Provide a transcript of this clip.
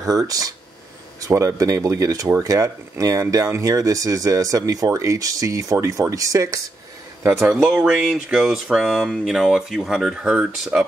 Hertz is what I've been able to get it to work at. And down here, this is a 74HC4046. That's our low range, goes from, you know, a few hundred hertz up